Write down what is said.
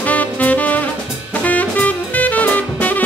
(no speech)